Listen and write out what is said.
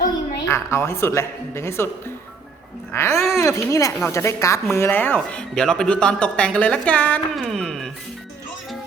เอาอีกไหม อ่ะเอาให้สุดเลย ดึงให้สุด ทีนี้แหละเราจะได้การ์ดมือแล้ว เดี๋ยวเราไปดูตอนตกแต่งกันเลยละกัน